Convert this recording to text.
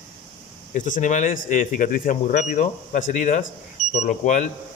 Estos animales cicatrizan muy rápido las heridas, por lo cual